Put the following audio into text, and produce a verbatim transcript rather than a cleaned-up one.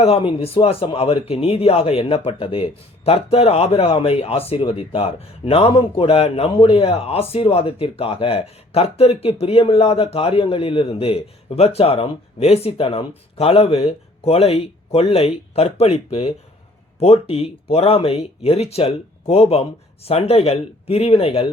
ஆபிரகாமின் விசுவாசம் அவருக்கு நீதியாக எண்ணப்பட்டது. கர்த்தர் ஆபிரகாமை ஆசீர்வதித்தார். நாமும் கூட நம்முடைய ஆசீர்வாதத்திற்காக கர்த்தருக்கு பிரியமில்லாத காரியங்களிலிருந்து விபச்சாரம், வேசித்தனம், களவு, கொலை, கொள்ளை, கற்பழிப்பு, போட்டி, பொறாமை, எரிச்சல், கோபம், சண்டைகள், பிரிவினைகள்.